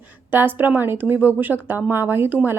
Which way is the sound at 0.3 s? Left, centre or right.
Right.